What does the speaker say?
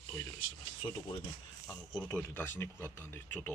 トイレをしてます。それとこれね、このトイレ出しにくかったんで、ちょっと。